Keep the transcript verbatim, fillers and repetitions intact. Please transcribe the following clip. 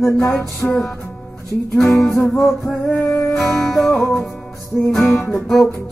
The night shift, she dreams of open doors, steam heat and a broken.